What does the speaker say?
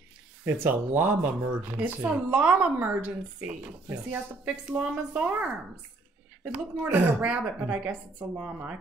It's a llama emergency. It's a llama emergency. Because he has to fix llama's arms. It looked more like a rabbit, but I guess it's a llama. I